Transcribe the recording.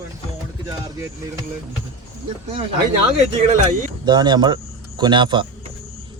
ഞാൻ കേട്ടിക്കണല്ല. ഇതാണ് നമ്മൾ കുനാഫ.